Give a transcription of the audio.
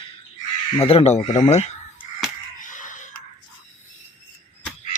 മധുരം ഉണ്ടോ നോക്കട്ടെ നമ്മൾ.